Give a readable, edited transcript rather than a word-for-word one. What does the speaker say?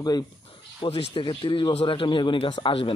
এই 25 থেকে 30 বছর একটা মেহগনি গাছ আসবে।